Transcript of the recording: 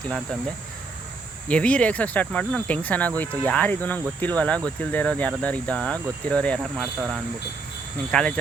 ಅಂತಂದೆ. Heavy ರೇಗ್ಸೋಕೆ start ಮಾಡಿದ್ರು. ನಂಗೆ ಟೆನ್ಷನ್ ಆಗೋಯ್ತು, ಯಾರಿದು ನಂಗೆ ಗೊತ್ತಿಲ್ವಲ್ಲ, ಗೊತ್ತಿಲ್ಲದೆ ಇರೋದು ಯಾರ್ದಾರು ಇದಾ, ಗೊತ್ತಿರೋರು ಯಾರು ಮಾಡ್ತಾವ್ರ ಅಂದ್ಬಿಟ್ಟು. ನಿನ್ನ ಕಾಲೇಜಲ್ಲಿ.